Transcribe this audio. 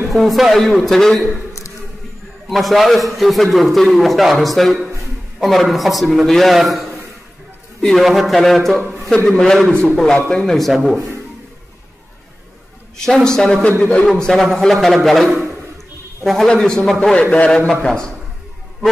Kuufa ayuu tegey, mashaa'ikh Kuufa joogtay uu wax ka akhristay, Cumar ibn Xafs ibn Khiyaar iyo rag kaleeto. Kadib magaaladiisuu ku laabtay Naysaabuur. 5 sano kadib ayuu misale raxlo kala galay. Raxladiisu marka way dheereed markaas.